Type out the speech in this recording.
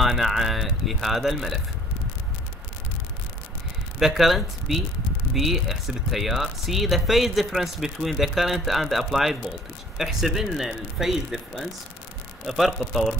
الممانعة لهذا الملف. The current B، احسب التيار. C، the phase difference between the current and the applied voltage. احسب لنا ال phase difference، فرق الطور.